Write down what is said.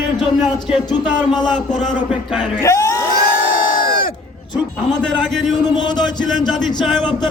জন্য আজকে জুতার মালা পরার অপেক্ষায় রয়েছে। আমাদের আগের ইউনু মহোদয় ছিলেন জাদিদ সাহেব, আপনারা।